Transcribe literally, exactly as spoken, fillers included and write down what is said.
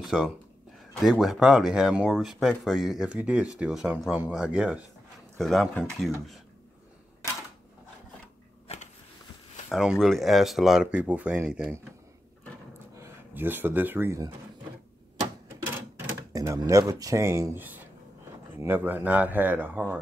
So they would probably have more respect for you if you did steal something from them, I guess, 'cause I'm confused. I don't really ask a lot of people for anything, just for this reason. And I've never changed, never not had a heart.